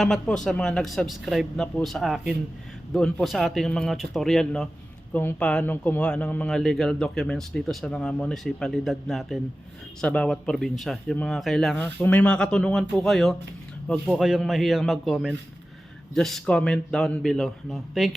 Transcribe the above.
Salamat po sa mga nag-subscribe na po sa akin doon po sa ating mga tutorial, no, kung paano kumuha ng mga legal documents dito sa mga munisipalidad natin sa bawat probinsya. Yung mga kailangan, kung may mga katanungan po kayo, huwag po kayong mahiyang mag-comment. Just comment down below, no. Thank